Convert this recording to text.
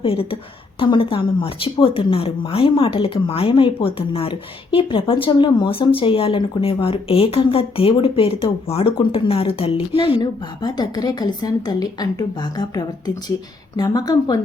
పేరుతో తమను తాము మర్చిపోతున్నారు. మాయ మాటలకి మాయమైపోతున్నారు. ఈ ప్రపంచంలో మోసం చేయాలనుకునేవారు ఏకంగా దేవుడి పేరుతో వాడుకుంటున్నారు తల్లి. నన్ను బాబా దగ్గరే కలిశాను తల్లి అంటూ బాగా ప్రవర్తించి నమ్మకం పొంది.